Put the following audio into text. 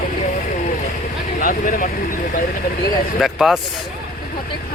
Back pass.